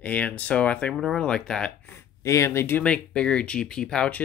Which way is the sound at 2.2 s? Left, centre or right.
Left.